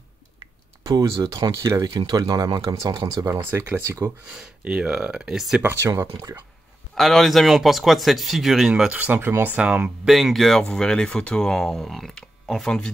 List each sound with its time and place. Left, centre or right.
0.8 s speech: right
1.8 s speech: right
3.3 s speech: right
4.6 s speech: right
5.3 s speech: centre
5.6 s speech: right
6.3 s speech: right
7.0 s speech: centre
8.9 s speech: right
9.6 s speech: centre
10.0 s speech: centre